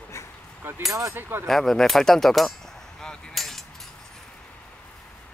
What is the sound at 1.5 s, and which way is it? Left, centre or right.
Speech, centre.